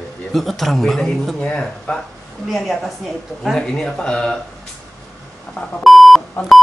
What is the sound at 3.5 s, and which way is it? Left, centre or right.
Speech, centre.